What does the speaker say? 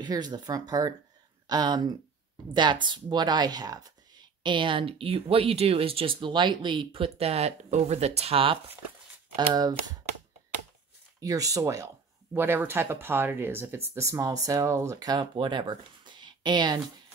Here's the front part. That's what I have. And what you do is just lightly put that over the top of your soil, whatever type of pot it is, if it's the small cells, a cup, whatever. And